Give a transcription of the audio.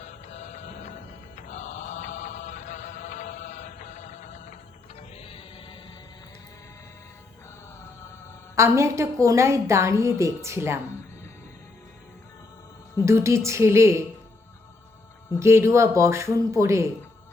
আমি একটা কোনায় দাঁড়িয়ে দেখছিলাম দুটি ছেলে গেরুয়া বসন পরে।